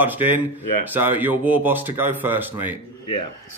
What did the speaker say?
In. Yeah. So your Warboss to go first, mate. Yeah.